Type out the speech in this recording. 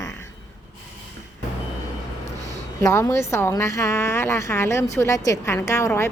ล้อมือสองนะคะ ราคาเริ่มชุดละ 7,900